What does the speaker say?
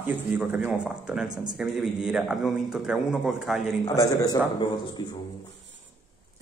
Io ti dico che abbiamo fatto, nel senso che mi devi dire, abbiamo vinto 3-1 col Cagliari in Vabbè, sempre trasferta. abbiamo fatto schifo comunque.